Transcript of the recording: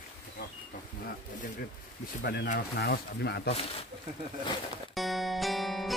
Sok, sok, mangga lajengkeun bisi bade naros-naros abdi mah atos.